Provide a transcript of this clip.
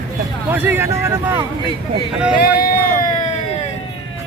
Bossing, ano mo? Ano mo?